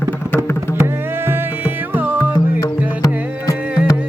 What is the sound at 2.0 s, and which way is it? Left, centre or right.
Music, right.